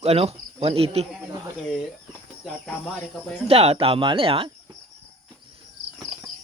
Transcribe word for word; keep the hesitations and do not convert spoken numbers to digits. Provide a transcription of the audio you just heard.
Ano? one eighty. Ano ba kay tama rin ka pa yan? Da, tama na yan.